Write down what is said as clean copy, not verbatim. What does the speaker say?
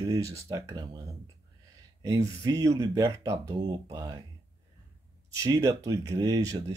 Igreja está clamando. Envia o libertador, Pai. Tira a tua igreja.